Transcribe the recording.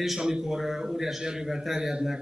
Amikor óriási erővel terjednek.